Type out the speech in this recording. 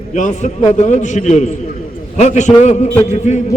Yansıtmadığını düşünüyoruz. Hak İş olarak bu teklifi bu